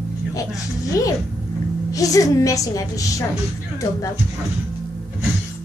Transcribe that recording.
It's you. He's just missing every shot, you dumbo.